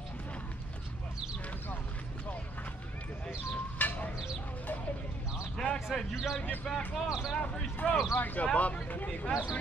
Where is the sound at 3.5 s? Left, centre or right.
Left.